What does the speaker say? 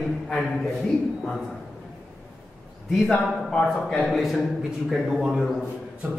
and we get the answer. These are the parts of calculation which you can do on your own. So.